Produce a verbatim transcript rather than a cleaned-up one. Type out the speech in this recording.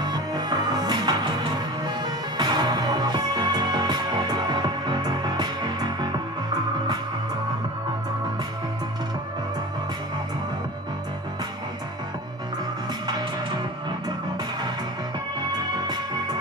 (no speech)